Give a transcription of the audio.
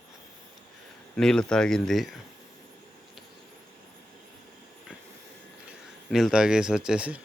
నీళ్ళు తాగింది. నీళ్ళు తాగేసి వచ్చేసి.